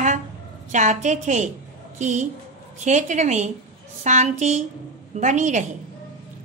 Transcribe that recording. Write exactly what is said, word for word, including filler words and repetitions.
चाहते थे कि क्षेत्र में शांति बनी रहे।